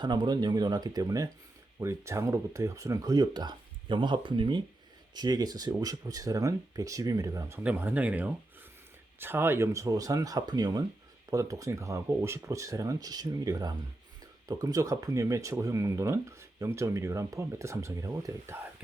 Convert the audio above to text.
산화물은 염이 낮기 때문에 우리 장으로부터의 흡수는 거의 없다. 염화 하프늄이 쥐에게 있어서 50% 치사량은 112mg, 상당히 많은 양이네요. 차염소산 하프니움은 보다 독성이 강하고 50% 치사량은 76mg. 또 금속 하프니움의 최고 효용 농도는 0.5mg per 메터 삼승이라고 되어 있다. 이렇게.